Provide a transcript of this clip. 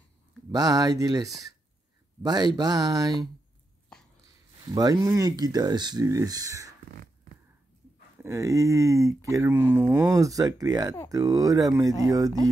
Bye, diles. Bye, bye. Bye, muñequitas, diles. Ay, qué hermosa criatura me dio Dios.